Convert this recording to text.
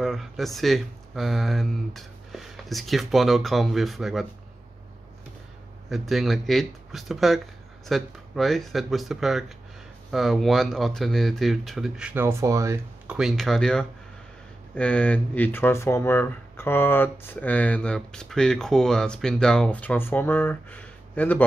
Let's see. And this gift bundle come with like what, I think like 8 booster pack set, right? Set booster pack, one alternative traditional for Queencardia, and a Transformer card, and a pretty cool spin down of Transformer, and the box.